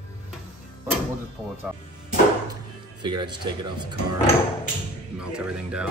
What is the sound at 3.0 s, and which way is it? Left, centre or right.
Speech, centre.